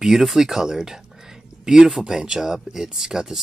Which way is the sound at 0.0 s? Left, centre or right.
Centre.